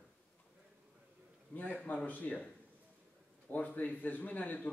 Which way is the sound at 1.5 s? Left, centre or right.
Left.